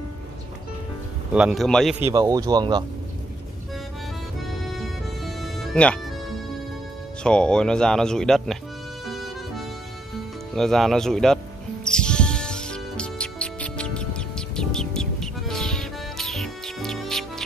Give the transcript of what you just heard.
Lần thứ mấy Phi vào ô chuồng rồi nhỉ? Trời ơi, nó ra nó dụi đất này. Nó ra nó dụi đất.